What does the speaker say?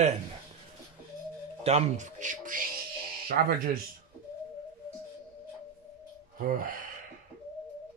Damn savages.